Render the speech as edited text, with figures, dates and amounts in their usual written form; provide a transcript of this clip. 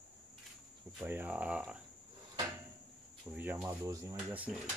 Desculpa aí o vídeo amadorzinho, mas é assim mesmo.